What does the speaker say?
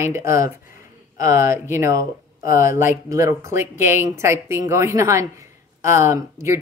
Of, like little clique gang type thing going on. You're